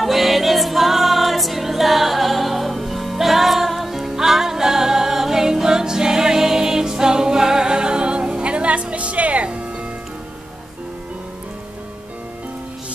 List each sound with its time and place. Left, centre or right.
0.0 s music: centre; by 9.7 s right